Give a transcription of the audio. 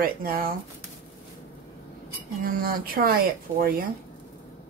It now, and I'm going to try it for you.